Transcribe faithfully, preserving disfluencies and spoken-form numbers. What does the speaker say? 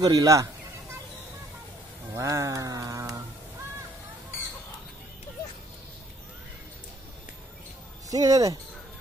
Gorila. Wow. Sini deh.